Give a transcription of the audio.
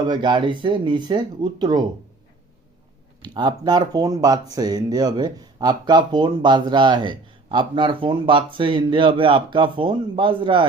হবে গাড়ি সে নিচে উতরো। আপনার ফোন বাজছে, হিন্দি হবে আপকা ফোন বাজ রাহা হে। আপনার ফোন বাজছে, হিন্দি হবে আপকা ফোন বাজ রাহা।